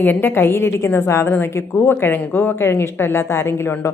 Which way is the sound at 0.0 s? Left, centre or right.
Left.